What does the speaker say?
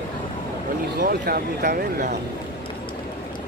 Ogni volta la punta.